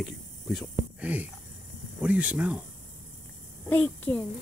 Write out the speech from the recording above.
Thank you. Please hold. Hey, what do you smell? Bacon.